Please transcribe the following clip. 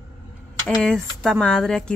Esta madre aquí.